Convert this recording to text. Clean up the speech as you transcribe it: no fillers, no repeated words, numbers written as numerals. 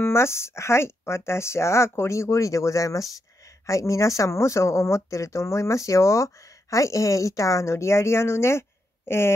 ます。はい。私はコリゴリでございます。はい。皆さんもそう思ってると思いますよ。はい。板のリアリアのね、